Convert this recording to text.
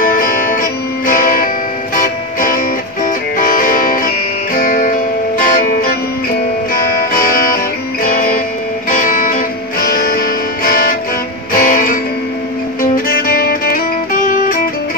(no speech)